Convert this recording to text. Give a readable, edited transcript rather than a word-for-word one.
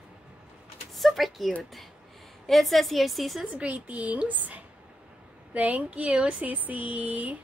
Super cute. It says here, season's greetings. Thank you, Sissy.